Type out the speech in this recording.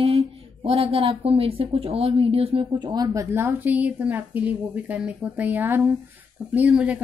हैं। और अगर आपको मेरे से कुछ और वीडियोस में कुछ और बदलाव चाहिए तो मैं आपके लिए वो भी करने को तैयार हूँ। तो प्लीज़ मुझे।